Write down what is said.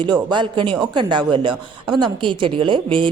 ബാൽക്കണിയോ ഒക്കെ ഉണ്ടാവുമല്ലോ. അപ്പം നമുക്ക് ഈ ചെടികൾ